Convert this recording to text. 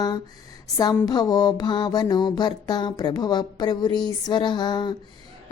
సంభవో భావనో భర్త ప్రభవ ప్రభురీశ్వరః.